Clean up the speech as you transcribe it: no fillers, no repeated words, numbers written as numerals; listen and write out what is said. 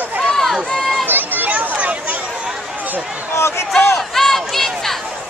Oh, get tough! Oh, get tough!